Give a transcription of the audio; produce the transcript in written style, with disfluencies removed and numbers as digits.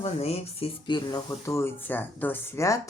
Вони всі спільно готуються до свят.